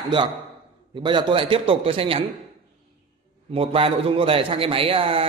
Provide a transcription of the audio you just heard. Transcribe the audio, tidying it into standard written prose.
Được. Thì bây giờ tôi lại tiếp tục, tôi sẽ nhắn một vài nội dung lô đề sang cái máy.